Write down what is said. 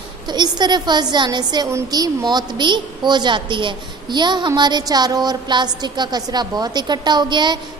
तो इस तरह फंस जाने से उनकी मौत भी हो जाती है। यह हमारे चारों ओर प्लास्टिक का कचरा बहुत इकट्ठा हो गया है।